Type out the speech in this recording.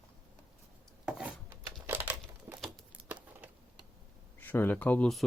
Şöyle kablosu.